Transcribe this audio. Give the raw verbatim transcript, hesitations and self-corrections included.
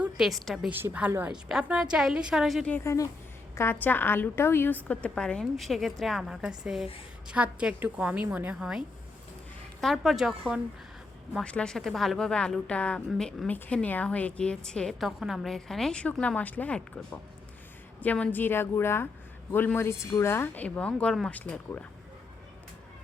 টেস্টটা বেশি ভালো আসবে। আপনারা চাইলে সরাসরি এখানে কাঁচা আলুটাও ইউজ করতে পারেন, সেক্ষেত্রে আমার কাছে স্বাদটা একটু কমই মনে হয়। তারপর যখন মশলার সাথে ভালোভাবে আলুটা মেখে নেওয়া হয়ে গিয়েছে, তখন আমরা এখানে শুকনা মশলা অ্যাড করব, যেমন জিরা গুঁড়া, গোলমরিচ গুঁড়া এবং গরম মশলার গুঁড়া।